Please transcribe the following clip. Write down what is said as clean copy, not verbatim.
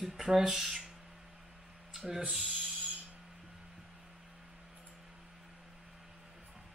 Crash. Yes.